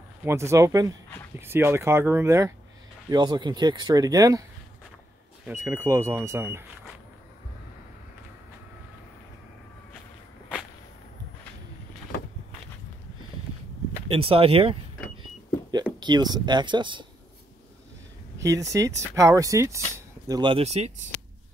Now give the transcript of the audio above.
Once it's open, you can see all the cargo room there. You also can kick straight again, and it's going to close on its own. Inside here, you got keyless access, heated seats, power seats, the leather seats.